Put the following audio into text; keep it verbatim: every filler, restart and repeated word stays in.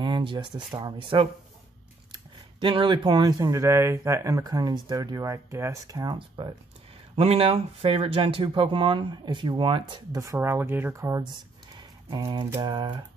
And just a Starmie. So, didn't really pull anything today. That Emma Kearney's Doduo, I guess, counts, but let me know favorite Gen two Pokemon if you want the Feraligatr cards. And uh,